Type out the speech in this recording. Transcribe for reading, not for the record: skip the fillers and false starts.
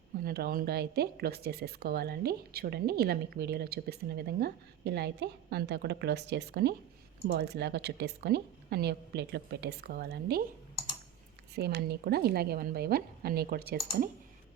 మనం రౌండ్గా అయితే క్లోజ్ చేసేసుకోవాలండి. చూడండి, ఇలా మీకు వీడియోలో చూపిస్తున్న విధంగా ఇలా అయితే అంతా కూడా క్లోజ్ చేసుకొని బాల్స్ లాగా చుట్టేసుకొని అన్నీ ఒక ప్లేట్లోకి పెట్టేసుకోవాలండి. సేమ్ అన్నీ కూడా ఇలాగే 1 by 1 అన్నీ కూడా చేసుకొని.